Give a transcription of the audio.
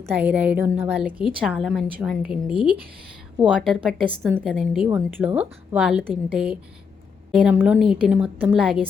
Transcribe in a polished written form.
Thyroid ఉన్న వాళ్ళకి చాలా మంచివంటండి. వాటర్ పట్టేస్తుంది కదండి ఒంట్లో, వాళ్ళు తింటే శరీరంలో నీటిని మొత్తం లాగేస్తుంది.